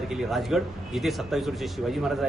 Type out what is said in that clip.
केली राजगड, जिथे 27 वर्षे शिवाजी महाराज.